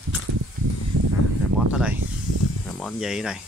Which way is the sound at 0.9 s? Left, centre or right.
Right.